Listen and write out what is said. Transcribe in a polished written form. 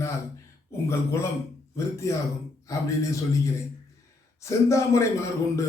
உங்கள் குலம் விருத்தியாகும் அப்படின்னு சொல்லிக்கிறேன். செந்தாமரை மலர் கொண்டு.